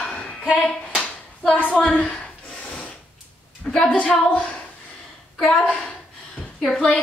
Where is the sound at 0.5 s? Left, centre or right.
Centre.